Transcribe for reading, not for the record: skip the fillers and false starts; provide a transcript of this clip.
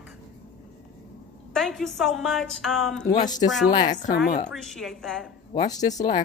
Thank you so much, Watch this lie come up. I appreciate that. Watch this lie.